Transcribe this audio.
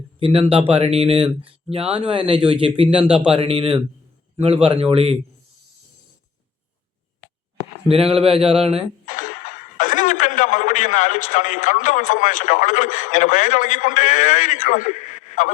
പിന്നെന്താ പറയണീന്ന്? ഞാനും എന്നെ ചോദിച്ചേ, പിന്നെന്താ പറയണീന്ന്? നിങ്ങൾ പറഞ്ഞോളി. എന്തിനാ നിങ്ങൾ ബേജാറാണ്? അതിനിപ്പോ എന്താ മറുപടി എന്ന് ആലോചിച്ചിട്ടാണ് ഈ കൗണ്ടർ ഇൻഫർമേഷന്റെ ആളുകൾ ഇങ്ങനെ വേരിളകിക്കൊണ്ടേയിരിക്കുന്നത്.